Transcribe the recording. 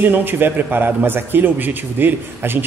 Ele não tiver preparado, mas aquele é o objetivo dele, a gente